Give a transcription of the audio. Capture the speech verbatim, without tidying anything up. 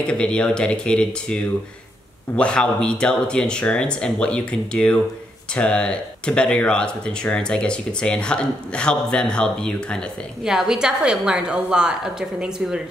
Make a video dedicated to how we dealt with the insurance and what you can do to to better your odds with insurance, I guess you could say, and, and help them help you kind of thing. Yeah, we definitely have learned a lot of different things we would have